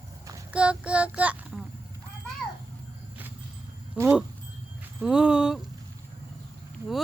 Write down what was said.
เกลือเกลือเกลือ วู วู